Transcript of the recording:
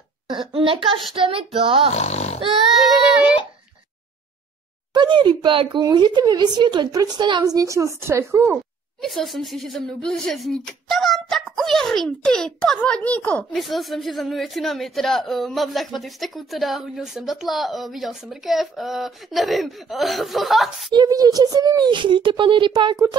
Nekažte mi to. Pane Rypáku, můžete mi vysvětlit, proč jste nám zničil střechu? Myslel jsem si, že za mnou byl řezník. To vám tak uvěřím, ty podvodníku. Myslel jsem, že za mnou je tsunami, teda mám záchvaty vzteku, teda honil jsem datla, viděl jsem mrkev, nevím, pomoc. Je vidět, že si vymýšlíte, pane Rypáku.